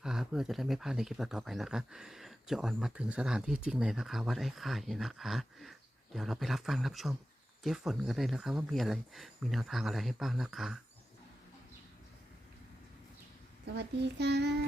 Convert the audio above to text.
ค่ะเพื่อจะได้ไม่พลาดในคลิปต่อๆไปนะคะ จะอ่อนมาถึงสถานที่จริงเลยนะคะ วัดไอ้ไข่นะคะ เดี๋ยวเราไปรับฟังรับชมเจ๊ฝนกันเลยนะคะ ว่ามีอะไรมีแนวทางอะไรให้บ้างนะคะ สวัสดีค่ะ